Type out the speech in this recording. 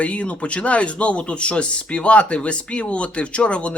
Починають знову тут щось співати, виспівувати. Вчора вони.